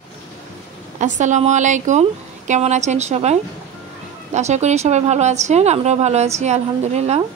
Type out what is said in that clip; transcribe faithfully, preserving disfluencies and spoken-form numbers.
আসসালামু আলাইকুম, কেমন আছেন সবাই? আশা করি সবাই ভালো আছেন, আমরাও ভালো আছি আলহামদুলিল্লাহ।